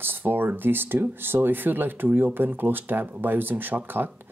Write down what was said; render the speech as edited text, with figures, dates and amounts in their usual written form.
For these two. So if you'd like to reopen closed tab by using shortcut,